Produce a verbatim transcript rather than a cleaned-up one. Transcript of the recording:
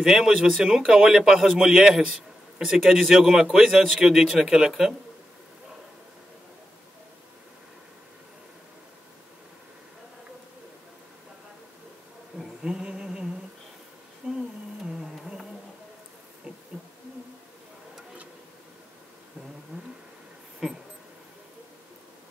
Vemos, você nunca olha para as mulheres. Você quer dizer alguma coisa antes que eu deite naquela cama?